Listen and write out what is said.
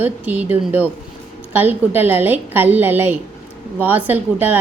தீதுண்டோ. கல் கூட்டல் அலை கல்லலை. வாசல் கூட்டல்.